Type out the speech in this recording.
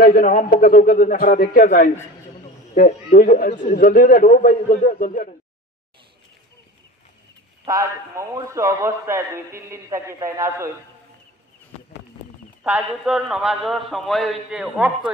কমপক্ষে চউখে যদি খাড়া দেখিয়া যায়, তে দুই, জলদি জলদি আটো, ভাই, জলদি জলদি আটো। তার মুমূর্ষু অবস্থায় 2-3 দিন থাকি তাইন আছইন। তাহাজ্জুদর নমাজর সময় অইছে, অক্ত।